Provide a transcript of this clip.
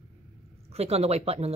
Click on the white button on the